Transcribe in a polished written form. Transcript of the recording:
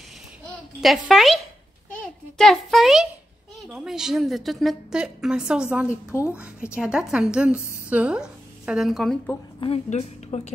T'as faim? T'as faim? Bon, ben, je viens de tout mettre ma sauce dans les pots. Fait qu'à date, ça me donne ça. Ça donne combien de pots? 1, 2, 3, 4.